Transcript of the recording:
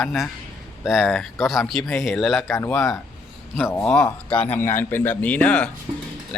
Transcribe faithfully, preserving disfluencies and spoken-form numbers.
นะ แต่ก็ทำคลิปให้เห็นเลยละกันว่า อ๋อ การทำงานเป็นแบบนี้เนอะ